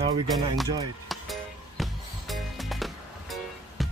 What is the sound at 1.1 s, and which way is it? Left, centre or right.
Music, centre.